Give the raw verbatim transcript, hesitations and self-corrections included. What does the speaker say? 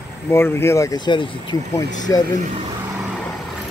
Motor in here, like I said, is a two point seven.